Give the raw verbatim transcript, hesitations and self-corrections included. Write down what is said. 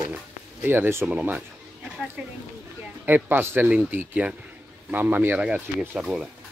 E io adesso me lo mangio. E pasta e lenticchie. E pasta e lenticchie. Mamma mia ragazzi, che sapore.